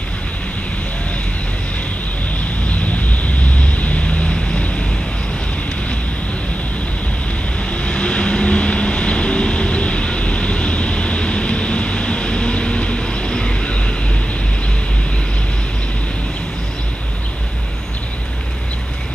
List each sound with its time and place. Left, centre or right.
3.7 s vehicle: left
7.7 s vehicle: centre